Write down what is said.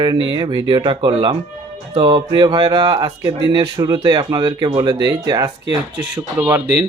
নিয়ে ভিডিওটা করলাম। তো প্রিয় ভাইরা, আজকে দিনের শুরুতেই আপনাদেরকে বলে দেই যে আজকে হচ্ছে শুক্রবার দিন।